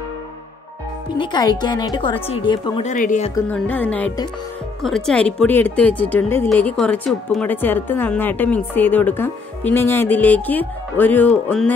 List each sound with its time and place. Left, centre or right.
1.1 s speech: centre
3.3 s a woman's voice: centre